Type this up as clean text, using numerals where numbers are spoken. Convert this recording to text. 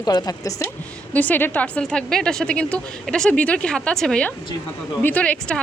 করা থাকতেছে, দুই সাইডে টার্সেল থাকবে। এটার সাথে ভিতরে কি হাতা আছে ভাইয়া? জি, হাতা দেওয়া। ভিতরে এক্সট্রা।